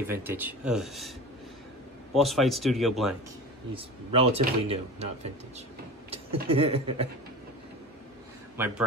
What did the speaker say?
Vintage. Ugh. Boss Fight Studio Blank. He's relatively new, not vintage. My brain.